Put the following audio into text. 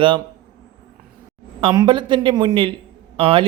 അമ്പലത്തിന്റെ മുന്നിൽ.